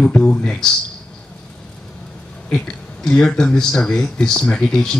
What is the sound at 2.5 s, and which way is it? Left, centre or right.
Speech, centre.